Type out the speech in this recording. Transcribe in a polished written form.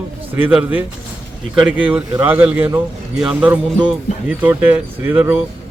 శ్రీధర్ది ఇక్కడికి రాగలిగాను. మీ అందరి ముందు మీతోటే శ్రీధరు.